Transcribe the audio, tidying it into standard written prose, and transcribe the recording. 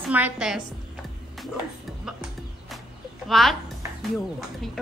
Smartest. What? You.